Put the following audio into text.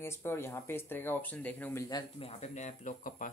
इस पर और यहाँ पे इस तरह का ऑप्शन देखने को मिल जाए तो मैं यहाँ पे अपने ऐप लॉक का पास।